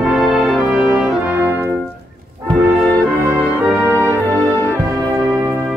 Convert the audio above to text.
(no speech)